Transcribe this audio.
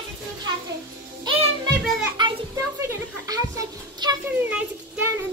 It's me, Catherine, and my brother Isaac. Don't forget to put hashtag Catherine and Isaac down in